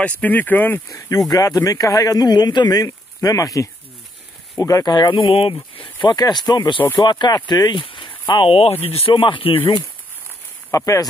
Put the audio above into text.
Espinicando e o gado também carrega no lombo também, né, Marquinhos? O gado carregado no lombo. Foi a questão, pessoal, que eu acatei a ordem de seu Marquinhos, viu? Apesar